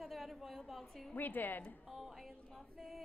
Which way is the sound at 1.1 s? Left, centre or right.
Left.